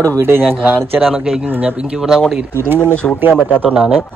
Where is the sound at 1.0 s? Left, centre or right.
Centre.